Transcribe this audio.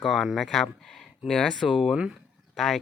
ก่อนนะครับ เหนือ0ใต้